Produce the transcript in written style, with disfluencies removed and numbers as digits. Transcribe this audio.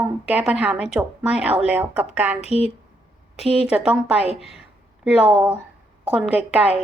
แก้ปัญหาไม่จบไม่เอาแล้วกับการที่จะต้องไป รอ คนไกลๆ